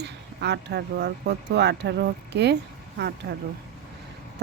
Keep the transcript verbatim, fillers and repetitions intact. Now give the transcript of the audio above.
আঠারো। আর কত? আঠারো কে আঠারো।